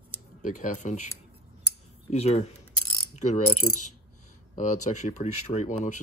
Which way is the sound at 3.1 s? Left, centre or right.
Left.